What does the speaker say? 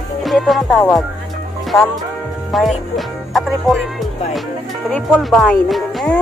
Hindi ito nang tawag. Campfire. Ah, triple vine. Triple vine. Ang ganda.